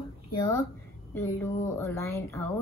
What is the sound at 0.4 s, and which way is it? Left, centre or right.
Speech, centre.